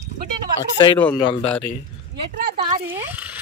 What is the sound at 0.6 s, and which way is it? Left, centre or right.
A man's voice, centre.